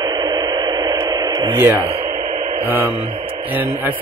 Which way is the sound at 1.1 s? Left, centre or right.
Right.